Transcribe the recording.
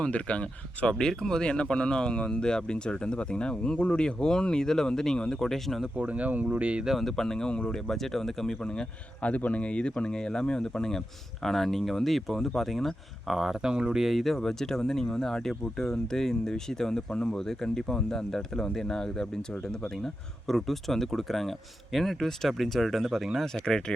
வந்திருக்காங்க. ஸோ அப்படி இருக்கும்போது என்ன பண்ணணும் அவங்க வந்து அப்படின்னு சொல்லிட்டு வந்து பார்த்திங்கன்னா, உங்களுடைய ஓன் இதில் வந்து நீங்கள் வந்து கொட்டேஷன் வந்து போடுங்க, உங்களுடைய இதை வந்து பண்ணுங்கள், உங்களுடைய பட்ஜெட்டை வந்து கம்மி பண்ணுங்கள், அது பண்ணுங்கள், இது பண்ணுங்கள், எல்லாமே வந்து பண்ணுங்கள். ஆனால் நீங்கள் வந்து இப்போ வந்து பார்த்திங்கன்னா அடுத்தவங்களுடைய இதை பட்ஜெட்டை வந்து நீங்கள் வந்து ஆட்டியை போட்டு வந்து இந்த விஷயத்தை வந்து பண்ணும்போது கண்டிப்பாக வந்து அந்த இடத்துல வந்து என்ன ஆகுது அப்படின்னு சொல்லிட்டு வந்து பார்த்திங்கன்னா ஒரு ட்விஸ்ட் வந்து கொடுக்குறாங்க. என்ன ட்விஸ்ட் அப்படின்னு சொல்லிட்டு வந்து பார்த்திங்கன்னா, செக்ரட்டரி.